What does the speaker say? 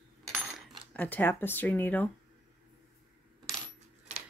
A tapestry needle.